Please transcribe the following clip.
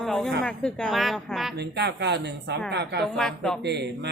ยังมักคือเก่าเนาะค่ะ 1991 2992 เจ